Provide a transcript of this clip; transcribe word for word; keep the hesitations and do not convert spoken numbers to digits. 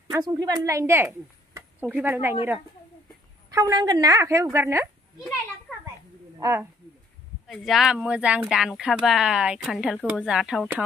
आं संख्रि बानलु लायनो दे, संख्रि बानलु लायनि र'। थाव नांगोन ना आखायाव हुगारनो? जा मोजां दानखाबाय खान्थालखौ जाथावथाव।